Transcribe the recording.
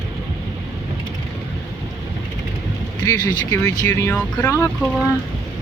Трішечки вечірнього Кракова.